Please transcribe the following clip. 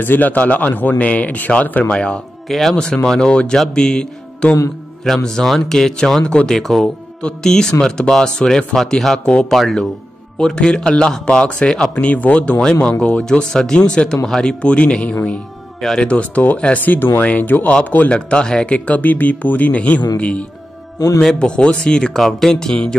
रज़ी अल्लाह ताला अन्हु ने इरशाद फरमाया कि ऐ मुसलमानों, जब भी तुम रमज़ान के चांद को देखो तो 30 मरतबा सूरह फातिहा को पढ़ लो और फिर अल्लाह पाक से अपनी वो दुआएं मांगो जो सदियों से तुम्हारी पूरी नहीं हुई। प्यारे दोस्तों, ऐसी दुआएं जो आपको लगता है कि कभी भी पूरी नहीं होंगी, उनमें बहुत सी रुकावटें थीं। जो।